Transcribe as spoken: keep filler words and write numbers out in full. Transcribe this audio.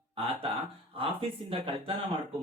ಆತ ಆಫೀಸಿಂದ ಕಳ್ತನ ಮಾಡ್ಕೊಂಡ್.